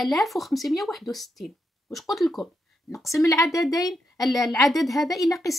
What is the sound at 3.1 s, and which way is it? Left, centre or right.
A woman's voice, left.